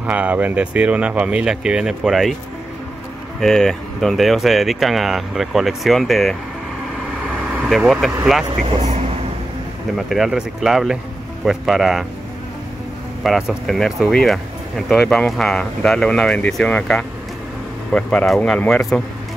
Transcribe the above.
A bendecir una familia que viene por ahí, donde ellos se dedican a recolección de botes plásticos, de material reciclable, pues para sostener su vida. Entonces vamos a darle una bendición acá, pues para un almuerzo.